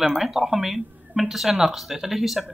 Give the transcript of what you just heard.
معي طرحوا مين؟ من 90 ناقص ثيتا اللي هي 70.